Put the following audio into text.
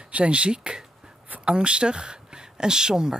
Zijn ziek of angstig en somber.